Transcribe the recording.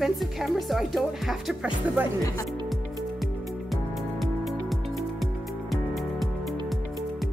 Expensive camera, so I don't have to press the button.